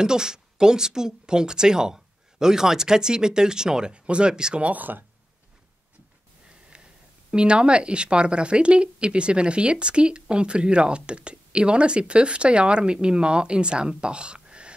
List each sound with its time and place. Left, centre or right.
0.0 s speech: centre
3.9 s speech: right
4.6 s speech: right
6.7 s speech: right